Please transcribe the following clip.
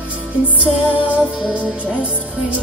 In self-addressed.